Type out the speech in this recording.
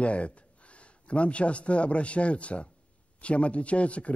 К нам часто обращаются. Чем отличаются?